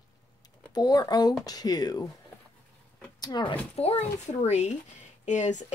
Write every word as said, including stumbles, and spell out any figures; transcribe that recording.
four oh two. All right, four oh three is